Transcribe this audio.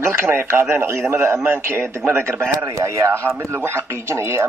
Dalkan ay qaadeen ciidamada ammaanka ee degmada Garbaharey ayaa ahaa mid lagu xaqiijinayay.